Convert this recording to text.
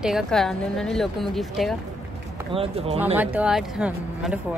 එකක් අරන් දුන්නනේ ලොකුම ගිෆ්ට් එක. මොකද්ද ෆෝන් එක? මමත් ඔයාට මට ෆෝන්.